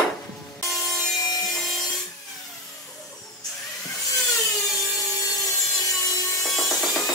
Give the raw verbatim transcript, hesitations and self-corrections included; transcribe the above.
(no speech)